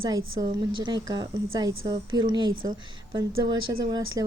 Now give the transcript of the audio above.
जायचं म्हणजे नाही का जायचं फिरून यायचं, पण जवळच्या जवळ असल्यावर.